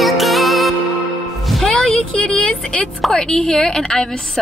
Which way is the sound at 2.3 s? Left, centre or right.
Centre.